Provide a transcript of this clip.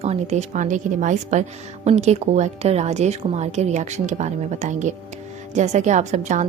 और नितेश पांडे की डिमाइस पर उनके को एक्टर राजेश कुमार के रिएक्शन के बारे में बताएंगे। जैसा कि आप सब जानते।